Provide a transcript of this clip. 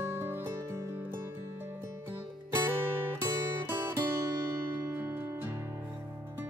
(no speech)